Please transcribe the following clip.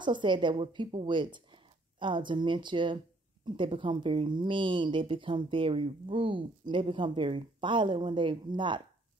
Also said that with people with dementia, they become very mean, they become very rude, they become very violent when they're not